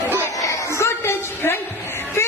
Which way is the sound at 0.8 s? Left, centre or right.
Left.